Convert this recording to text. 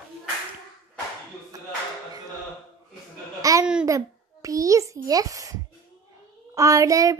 And the bees, yes. Are there?